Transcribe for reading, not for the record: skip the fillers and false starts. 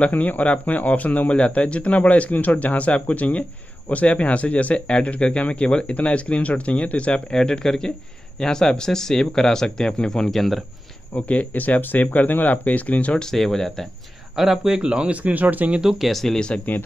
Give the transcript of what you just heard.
रखनी है और आपको यहाँ ऑप्शन मिल जाता है जितना बड़ा स्क्रीनशॉट जहाँ से आपको चाहिए उसे आप यहाँ से जैसे एडिट करके, हमें केवल इतना स्क्रीनशॉट चाहिए तो इसे आप एडिट करके यहाँ से आप इसे सेव करा सकते हैं अपने फ़ोन के अंदर। ओके, इसे आप सेव कर देंगे और आपका स्क्रीनशॉट सेव हो जाता है। अगर आपको एक लॉन्ग स्क्रीनशॉट चाहिए तो कैसे ले सकते हैं?